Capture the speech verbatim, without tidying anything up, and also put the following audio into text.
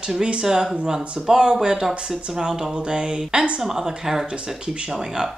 Teresa, who runs the bar where Doc sits around all day, and some other characters that keep showing up.